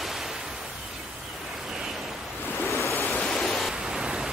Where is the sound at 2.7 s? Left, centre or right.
Left.